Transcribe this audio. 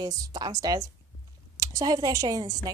Downstairs. So hopefully I'll show you this next.